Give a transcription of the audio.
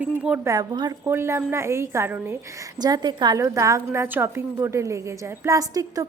Board ব্যবহার করলাম না এই কারণে, যাতে কালো দাগ না চপিং বোর্ডে লেগে যায়। প্লাস্টিক তো।